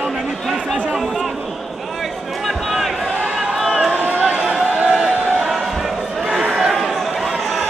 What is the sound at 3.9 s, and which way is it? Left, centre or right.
Run, right.